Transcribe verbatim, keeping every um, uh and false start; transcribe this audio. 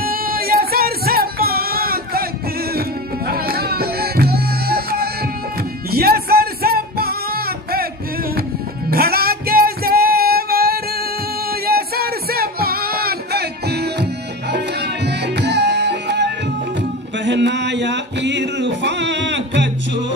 ये सर से पाँव तक, ये सर से पाँव तक घड़ा के जेवर, ये सर से पाँव तक पहनाया इरफान का।